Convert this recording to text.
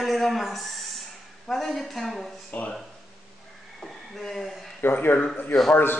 A little más. What are you tell us? What? The Your heart is.